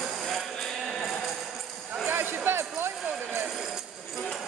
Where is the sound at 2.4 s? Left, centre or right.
Right.